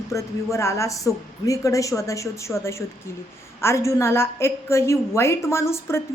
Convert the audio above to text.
पृथ्वीवर आला. सगळीकडे शोधाशोध शोधाशोध केली. अर्जुनाला एकही वाईट माणूस पृथ्वी.